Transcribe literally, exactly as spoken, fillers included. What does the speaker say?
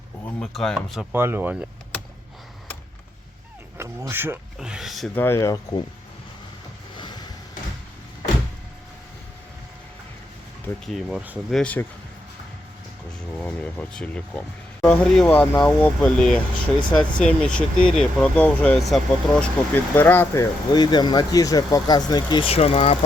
Вимикаємо запалювання, тому що сідає акум. Такий мерседесик. Покажу вам його ціліком. Прогріва на Опелі шістдесят сім і чотири продовжується потрошку підбирати. Вийдемо на ті же показники, що на